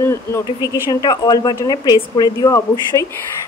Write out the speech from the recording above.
নোটিফিকেশানটা all বাটনে press করে দিও অবশ্যই।